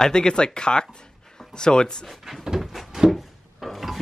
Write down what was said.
I think it's cocked, so it's.